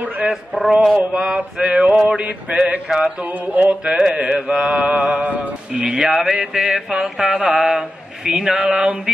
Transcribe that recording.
Ez probatze hori pekatu ote da. Hilabete falta da, finala.